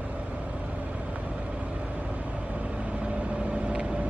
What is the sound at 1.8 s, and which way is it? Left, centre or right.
Vehicle, right.